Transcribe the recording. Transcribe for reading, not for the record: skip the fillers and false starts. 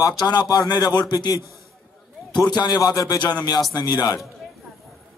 Ճանապարհները, որ պիտի Թուրքիան եւ Ադրբեջանը միացնեն իրար։